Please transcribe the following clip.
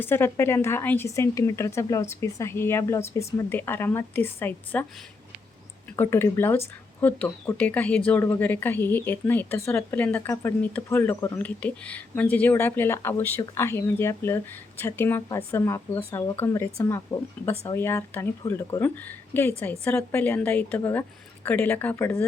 सर्वात पहिल्यांदा हा 80 सेंटीमीटरचा ब्लाऊज पीस आहे. या ब्लाऊज पीसमध्ये आरामात 30 साईजचा कटोरी ब्लाऊज होतो, कुठे काही जोड वगैरे काहीही येत नाही. तर सर्वात पहिल्यांदा कापड मी इथं फोल्ड करून घेते, म्हणजे जेवढं आपल्याला आवश्यक आहे, म्हणजे आपलं छाती मापाचं माप बसावं, कमरेचं माप बसावं या अर्थाने फोल्ड करून घ्यायचं आहे. सर्वात पहिल्यांदा इथं बघा कडेला कापड जर